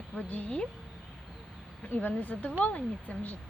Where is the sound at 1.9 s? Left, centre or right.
Left.